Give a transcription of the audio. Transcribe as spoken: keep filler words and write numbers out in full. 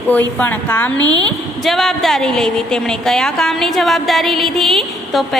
કોઈ પણ કામની જવાબદારી લેવી. તેમણે કયા કામની જવાબદારી લીધી? તો.